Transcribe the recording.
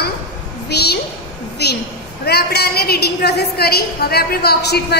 Win, win. હવે આપણે આને રીડિંગ પ્રોસેસ કરી. હવે આપણે વર્કશીટમાં.